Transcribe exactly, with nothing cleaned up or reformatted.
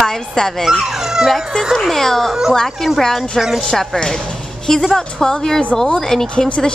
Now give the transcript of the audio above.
Five seven. Rex is a male black and brown German Shepherd. He's about twelve years old and he came to the